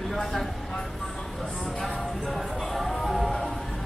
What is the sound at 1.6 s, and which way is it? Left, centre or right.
Music, centre.